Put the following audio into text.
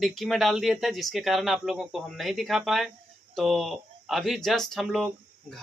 Dicky में डाल दिए थे, जिसके कारण आप लोगों को हम नहीं दिखा पाए। तो अभी जस्ट हम लोग।